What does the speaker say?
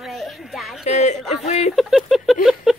Right, Dad. If we.